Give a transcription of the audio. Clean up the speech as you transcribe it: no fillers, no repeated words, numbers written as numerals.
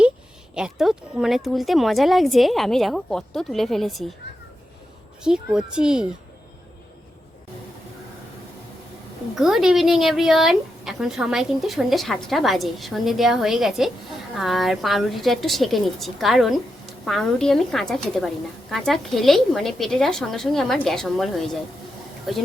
এত মানে তুলতে মজা লাগছে, আমি দেখো কত তুলে ফেলেছি, কি কচি। Good evening everyone, এখন সময় কিন্তু সন্ধ্যে 7টা বাজে, সন্ধ্যে দেওয়া হয়ে গেছে। আর পাউরুটিটা একটু সেঁকে নিচ্ছি, কারণ পাউরুটি আমি কাঁচা খেতে পারি না। কাঁচা খেলেই মানে পেটে যাওয়ার সঙ্গে সঙ্গে আমার গ্যাস অম্বল হয়ে যায়। ওই জন্য।